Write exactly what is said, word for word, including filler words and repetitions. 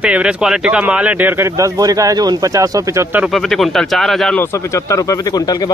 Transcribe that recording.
Average quality का माल है, ढेर करीब दस बोरी का है, जो उनपचास सौ पिचहत्तर रुपए प्रति क्विंटल, चार हजार नौ सौ पिचहत्तर रुपए प्रति क्विंटल के।